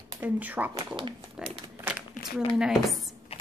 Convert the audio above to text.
than tropical, but it's really nice.